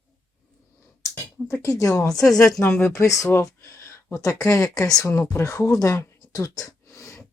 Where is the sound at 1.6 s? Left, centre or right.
Left.